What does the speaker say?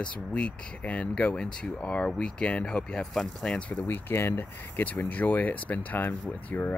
This week and go into our weekend. Hope you have fun plans for the weekend. Get to enjoy it, spend time with your